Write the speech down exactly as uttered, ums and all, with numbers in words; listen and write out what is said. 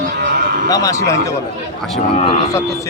দাম আশি ভাঙতে বলে। আশি ভাঙতে। পঁচাত্তর।